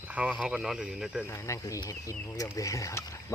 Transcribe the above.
เฮาก็นอนอยู่ในเต็นท์ นั่งจี่เห็ดกินคุณผู้ชมเลย